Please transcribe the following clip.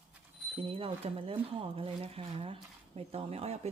ทีนี้เราจะมาเริ่มห่อกันเลยนะคะใบตองแม่อ้อยเอาไป